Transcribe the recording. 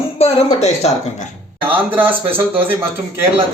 ரொம்ப ரொம்ப டேஸ்ட்டாக இருக்குங்க. ஆந்திரா ஸ்பெஷல் தோசை மற்றும் கேரளா.